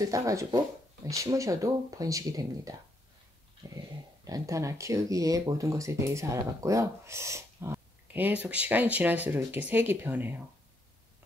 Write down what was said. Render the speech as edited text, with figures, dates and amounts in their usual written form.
따가지고 심으셔도 번식이 됩니다. 란타나 키우기의 모든 것에 대해서 알아봤고요. 계속 시간이 지날수록 이렇게 색이 변해요.